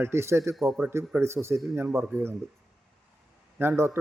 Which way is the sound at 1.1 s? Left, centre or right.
Right.